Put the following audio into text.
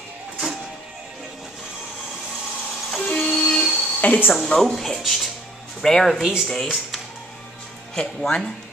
And it's a low-pitched, rare these days. Hit 1.